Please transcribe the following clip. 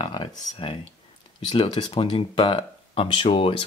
I'd say. It's a little disappointing, but I'm sure it's